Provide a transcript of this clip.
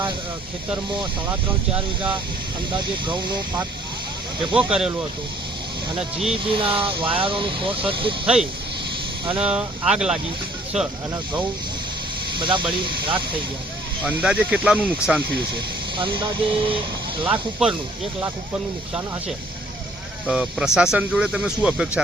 ખેતરમાં 3.5-4 વીઘા અંદાજે ઘઉંનો પાક ભેગો કરેલો હતો અને જીઈબીના વાયરોનું શોર્ટ સર્કિટ થઈ અને આગ લાગી છે અને ઘઉં બધા બળી રાખ થઈ ગયા. અંદાજે કેટલાનું નુકસાન થયું છે? અંદાજે લાખ ઉપરનું, 1 લાખ ઉપરનું નુકસાન હશે. પ્રશાસન જોડે તમે શું અપેક્ષા?